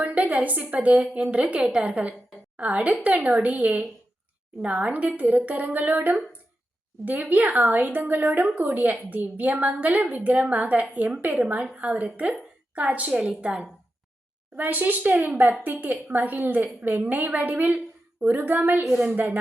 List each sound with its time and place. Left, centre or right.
0.0 s a woman's voice: right
14.5 s a woman's voice: right